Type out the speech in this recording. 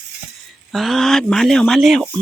ปาด มาแล้ว มาแล้ว